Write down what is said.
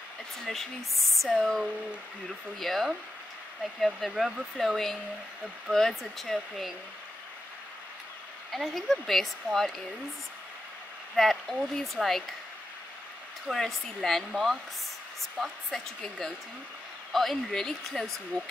It's literally so beautiful here. Like, you have the river flowing, the birds are chirping. And I think the best part is that all these like touristy landmarks, spots that you can go to, are in really close walking.